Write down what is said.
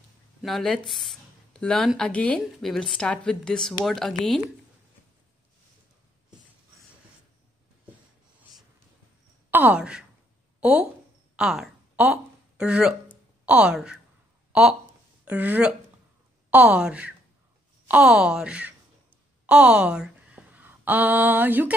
Now let's learn again. We will start with this word again. R, O, R, O, R, R, O, R, R, R, R. You can